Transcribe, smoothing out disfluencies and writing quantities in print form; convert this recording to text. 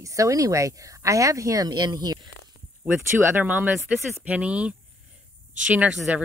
So anyway, I have him in here with two other mamas. This is Penny. She nurses every